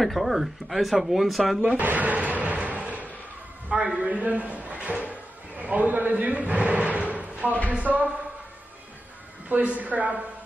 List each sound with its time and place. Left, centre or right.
0.0 s speech: centre
1.8 s a man's voice: right
9.5 s a man's voice: right